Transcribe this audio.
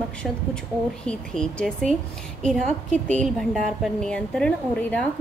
मकसद कुछ और ही थे, जैसे इराक के तेल भंडार पर नियंत्रण और इराक।